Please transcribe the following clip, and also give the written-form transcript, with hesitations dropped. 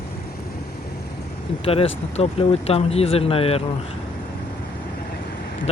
Интересно, топливо там дизель, наверное.